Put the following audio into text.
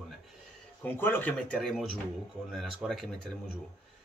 Con quello che metteremo giù, con la squadra che metteremo giù,